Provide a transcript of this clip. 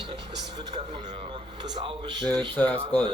Es wird gerade noch schlimmer. Das Auge sticht.